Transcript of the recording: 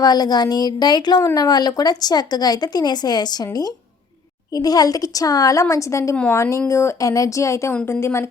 వాళ్ళు కానీ డైట్లో ఉన్న వాళ్ళు కూడా చక్కగా అయితే తినేసేయచ్చండి. ఇది హెల్త్కి చాలా మంచిదండి. మార్నింగ్ ఎనర్జీ అయితే ఉంటుంది మనకి.